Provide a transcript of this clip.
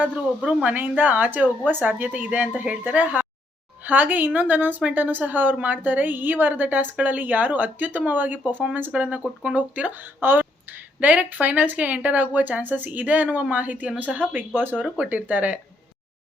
ಒಬ್ಬರು ಮನೆಯಿಂದ ಆಚೆ ಹೋಗುವ ಸಾಧ್ಯತೆ ಇದೆ ಅಂತ ಹೇಳ್ತಾರೆ. ಹಾಗೆ ಇನ್ನೊಂದು ಅನೌನ್ಸ್ಮೆಂಟ್ ಅನ್ನು ಸಹ ಅವ್ರು ಮಾಡ್ತಾರೆ. ಈ ವಾರದ ಟಾಸ್ಕ್ಗಳಲ್ಲಿ ಯಾರು ಅತ್ಯುತ್ತಮವಾಗಿ ಪರ್ಫಾರ್ಮೆನ್ಸ್ಗಳನ್ನು ಕೊಟ್ಕೊಂಡು ಹೋಗ್ತೀರೋ ಅವ್ರು ಡೈರೆಕ್ಟ್ ಫೈನಲ್ಸ್ಗೆ ಎಂಟರ್ ಆಗುವ ಚಾನ್ಸಸ್ ಇದೆ ಅನ್ನುವ ಮಾಹಿತಿಯನ್ನು ಸಹ ಬಿಗ್ ಬಾಸ್ ಅವರು ಕೊಟ್ಟಿರ್ತಾರೆ.